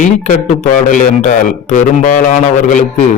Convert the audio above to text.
ஜல்லிக்கட்டு பாடல் என்றால் பெரும்பாலானவர்களுக்கு